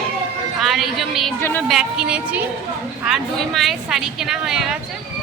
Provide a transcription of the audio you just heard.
আর এই যে মেয়ের জন্য ব্যাগ কিনেছি, আর দুই মায়ের শাড়ি কেনা হয়ে গেছে।